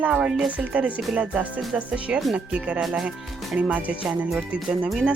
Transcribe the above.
आवडली असेल तर रेसिपीला जास्तीत जास्त शेअर नक्की करायला आहे आणि माझ्या चॅनलवरती जर नवीन.